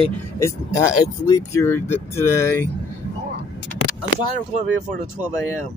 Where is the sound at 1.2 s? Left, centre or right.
Centre.